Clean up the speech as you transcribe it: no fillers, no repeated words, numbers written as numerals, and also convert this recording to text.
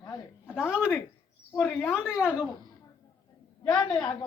அதாவது ஒரு யானையாகவும். யானையாக.